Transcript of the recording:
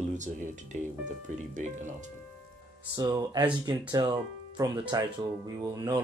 Lutso here today with a pretty big announcement. So, as you can tell from the title, we will no